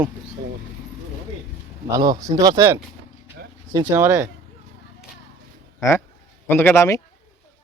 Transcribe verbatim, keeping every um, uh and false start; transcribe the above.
ভালো চিনতে পারছেন? চিনছেন আমারে? হ্যাঁ, কোন কেটা আমি?